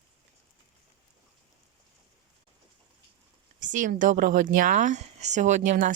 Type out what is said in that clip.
Всім доброго дня! Сьогодні в нас